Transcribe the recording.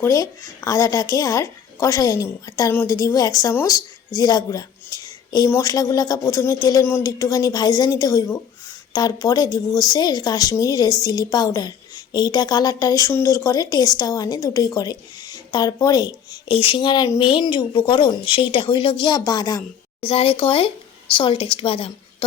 করে আদাটাকে আর কষাইয়া নিব। আর তার মধ্যে দিব 1 চামচ জিরা গুঁড়া। এই মশলাগুলাকে প্রথমে তেলের মধ্যে একটুখানি ভাইজা নিতে হইব। তারপরে দিব হচ্ছে কাশ্মীরি red chilli powder. এইটা কালারটারে সুন্দর করে, টেস্টটাও আনে, দুটোই করে। তারপরে এই সিঙ্গারার মেন যে উপকরণ সেইটা হইল গিয়া বাদাম, যারে কয় সল্টেক্সড বাদাম।